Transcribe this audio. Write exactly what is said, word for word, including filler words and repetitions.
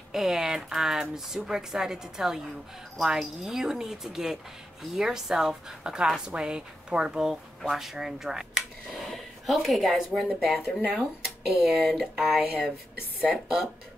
And I'm super excited to tell you why you need to get yourself a Costway portable washer and dryer. Okay guys, we're in the bathroom now, and I have set up